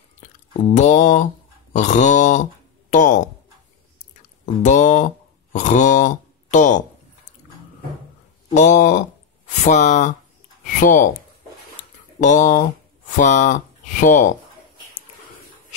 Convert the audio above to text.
Dha, gha, ta. Dha, gha, ta. Qa, fa, so. Qa, fa, so.